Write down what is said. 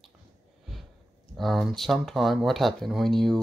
Sometime what happened when you